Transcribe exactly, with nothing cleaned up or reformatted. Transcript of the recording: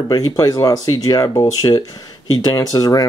But he plays a lot of C G I bullshit. He dances around.